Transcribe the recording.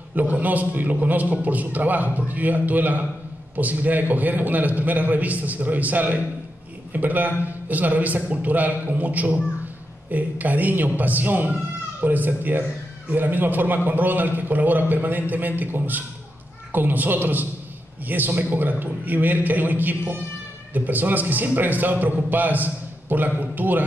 Lo conozco y lo conozco por su trabajo, porque yo ya tuve la posibilidad de coger una de las primeras revistas y revisarla. Y en verdad es una revista cultural con mucho cariño, pasión por esta tierra. Y de la misma forma con Ronald, que colabora permanentemente con nosotros, y eso me congratula. Y ver que hay un equipo de personas que siempre han estado preocupadas por la cultura.